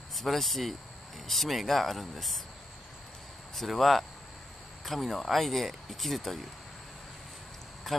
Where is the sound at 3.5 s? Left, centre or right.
Centre.